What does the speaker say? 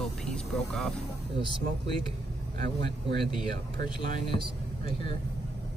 Little piece broke off. Little smoke leak. I went where the purge line is right here.